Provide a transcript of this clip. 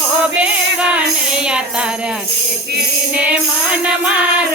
શોભે કનૈયા, તારા દેખીને મન મારું.